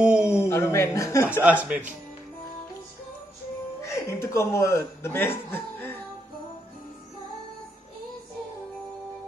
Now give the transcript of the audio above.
Aduh, men. As-as, men. Itu combo the best.